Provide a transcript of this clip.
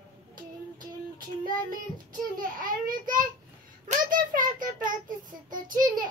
Chin chin chin chin every day. Mother, father, brother, sister, chin.